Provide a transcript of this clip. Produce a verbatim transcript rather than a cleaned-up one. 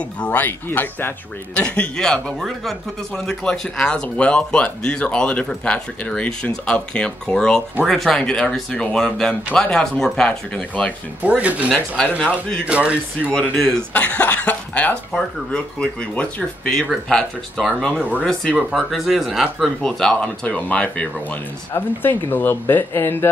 Bright. He is I, saturated. Yeah, but we're gonna go ahead and put this one in the collection as well. But these are all the different Patrick iterations of Kamp Koral. We're gonna try and get every single one of them. Glad to have some more Patrick in the collection. Before we get the next item out, dude, you can already see what it is. I asked Parker real quickly, what's your favorite Patrick Star moment? We're gonna see what Parker's is, and after we pull this out, I'm gonna tell you what my favorite one is. I've been thinking a little bit, and